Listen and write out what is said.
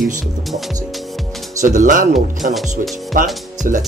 Use of the property. So the landlord cannot switch back to let.